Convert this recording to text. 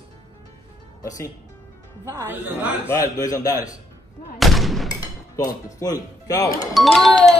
Assim? Vai. Dois andares? Vai, dois andares. Vai. Pronto, foi. Tchau.